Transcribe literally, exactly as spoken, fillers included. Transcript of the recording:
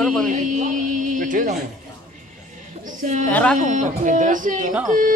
Gede dong. Karo aku. Heeh.